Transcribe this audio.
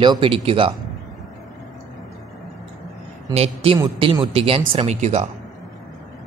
പിടിക്കുക. നെറ്റി മുട്ടിൽ മുട്ടിക്കാൻ ശ്രമിക്കുക.